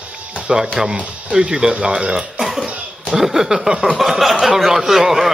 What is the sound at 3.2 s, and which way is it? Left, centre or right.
A man's voice, centre.